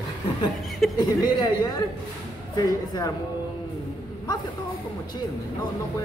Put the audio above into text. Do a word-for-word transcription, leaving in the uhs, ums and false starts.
Y mire, ayer se, se armó un, más que todo como chisme, no, no fue.